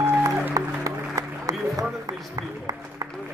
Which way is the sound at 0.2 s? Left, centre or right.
Right.